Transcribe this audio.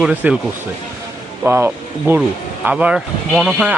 করে সেল করছে গরু। আবার মনে হয়।